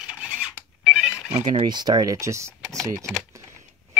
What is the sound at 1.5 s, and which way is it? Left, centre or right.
Speech, right.